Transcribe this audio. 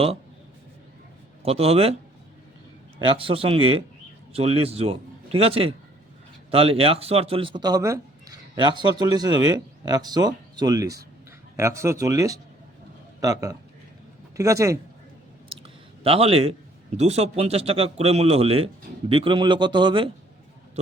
কত হবে? 100-র সঙ্গে 40 যোগ, ঠিক আছে? তাহলে 100 আর 40 কত হবে? 100 আর 40 হয়ে যাবে 140, 140 টাকা, ঠিক আছে? তাহলে 250 টাকা ক্রয় মূল্য হলে বিক্রয় মূল্য কত হবে? তো